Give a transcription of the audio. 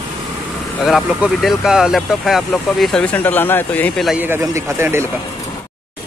अगर आप लोग को भी डेल का लैपटॉप है, आप लोग को भी सर्विस सेंटर लाना है तो यहीं पे लाइएगा। अभी हम दिखाते हैं डेल का।